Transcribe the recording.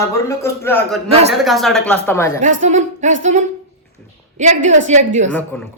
घाबरलो कसलं अगं, नाट्यात घास अडकला असता माझ्या. घासतो म्हण, घासतो म्हण. एक दिवस, एक दिवस. नको नको.